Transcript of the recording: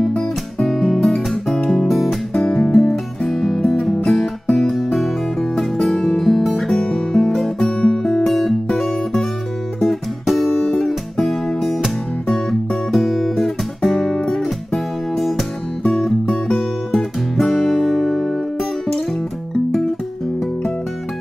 (no speech)